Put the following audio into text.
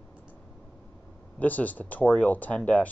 This is tutorial 10-